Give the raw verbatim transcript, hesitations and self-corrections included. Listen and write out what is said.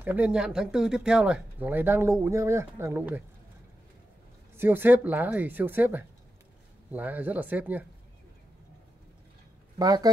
Em lên nhạn tháng tư tiếp theo này, giỏ này đang lụ nhá nhá, đang lụ này. Siêu xếp, lá thì siêu xếp này. Lá rất là xếp nhá. Ba cây.